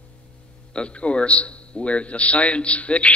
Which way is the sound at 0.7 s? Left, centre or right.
Left.